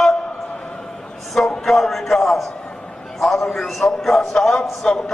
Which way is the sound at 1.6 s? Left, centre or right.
Centre.